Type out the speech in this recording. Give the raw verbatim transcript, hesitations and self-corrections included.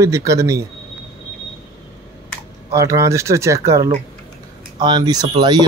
दिक्कत नहीं है। आ ट्रांजिस्टर चेक कर लो, आ इनकी सप्लाई।